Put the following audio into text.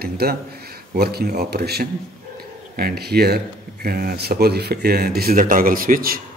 The working operation. And here suppose if this is the toggle switch.